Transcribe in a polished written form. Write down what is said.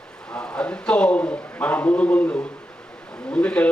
అదితో మనం ముందు ముందు ముందుకెళ్ళ.